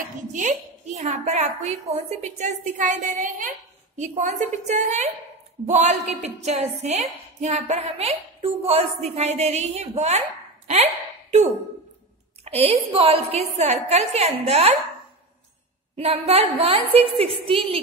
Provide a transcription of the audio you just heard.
कीजिए कि यहाँ पर आपको ये कौन से पिक्चर्स दिखाई दे रहे हैं। ये कौन से पिक्चर है? बॉल के पिक्चर्स हैं। यहाँ पर हमें 2 बॉल्स दिखाई दे रही हैं, 1 एंड 2। इस बॉल के सर्कल के अंदर नंबर 1, 6, 16।